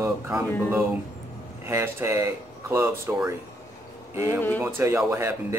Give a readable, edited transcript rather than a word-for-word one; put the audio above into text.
Comment below, hashtag club story, and we're gonna tell y'all what happened.